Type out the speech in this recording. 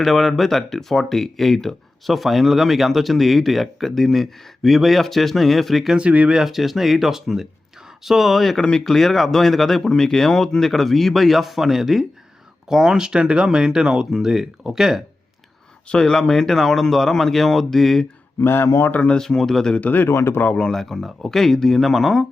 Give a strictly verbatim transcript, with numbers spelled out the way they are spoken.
Divided by thirty forty eight. So ఫైనల్గా మీకు ఎంత వచ్చింది? ఎయిట్. ఎక్క దీన్ని వి బై ఎఫ్ చేసిన, ఏ frequency V by F చేసినా ఎయిట్ వస్తుంది. సో ఇక్కడ మీకు క్లియర్గా అర్థమైంది కదా. ఇప్పుడు మీకు ఏమవుతుంది? ఇక్కడ వి బై ఎఫ్ అనేది కాన్స్టెంట్గా మెయింటైన్ అవుతుంది. ఓకే, సో ఇలా మెయింటైన్ అవ్వడం ద్వారా మనకి ఏమవుద్ది? మ్యా మోటార్ అనేది స్మూత్గా తిరుగుతుంది, ఎటువంటి ప్రాబ్లం లేకుండా. ఓకే, దీన్నే మనం.